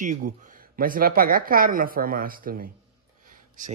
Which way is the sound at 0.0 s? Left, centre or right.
Right.